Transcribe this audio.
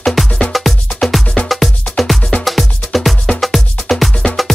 (no speech)